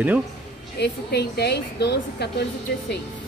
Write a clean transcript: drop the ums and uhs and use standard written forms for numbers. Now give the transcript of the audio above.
Esse tem 10, 12, 14 e 16.